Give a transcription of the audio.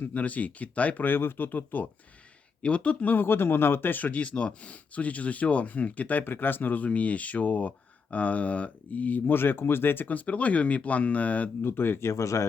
На Росії. Китай проявив то-то, то. І от тут ми виходимо на те, що дійсно, судячи з усього, Китай прекрасно розуміє, що і може, комусь здається конспірологією мій план, ну той, як я вважаю.